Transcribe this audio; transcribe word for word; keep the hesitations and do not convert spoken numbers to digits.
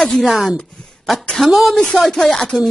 پذیرند و تمام سایت های اتمی.